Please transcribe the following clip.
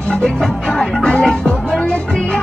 Bitch, I'm fun. I like gold Balenciaga.